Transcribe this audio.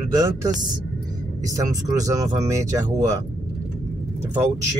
Dantas. Estamos cruzando novamente a rua Valtier.